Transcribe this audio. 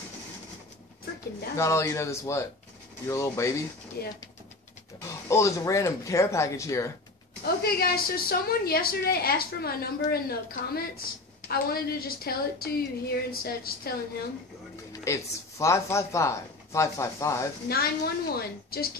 Freaking die. Not all you know this what? You're a little baby? Yeah. Oh, there's a random care package here. Okay, guys, so someone yesterday asked for my number in the comments. I wanted to just tell it to you here instead of just telling him. It's 555 555 911. Just